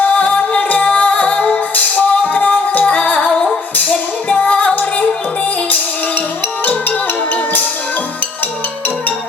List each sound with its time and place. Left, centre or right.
0.0 s music: left
3.2 s music: left
4.3 s music: left
7.3 s music: left